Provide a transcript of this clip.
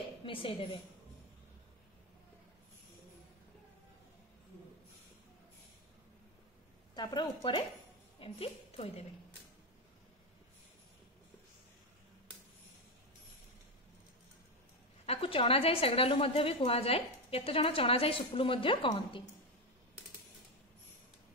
ମିଶେଇ ଦେବେ। ତାପରେ ଉପରେ ଏମିତି ଥୋଇଦେବେ। ଆକୁ ଚଣା ଯାଇ ସେଗଡ଼ାଲୁ ମଧ୍ୟ ବି କୁହାଯାଏ, କେତେ ଜଣ ଚଣା ଯାଇ ସୁକୁଲୁ ମଧ୍ୟ କହନ୍ତି।